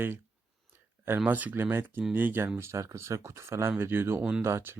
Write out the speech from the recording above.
Elmas yükleme etkinliği gelmişti arkadaşlar. Kutu falan veriyordu. Onu da açılım.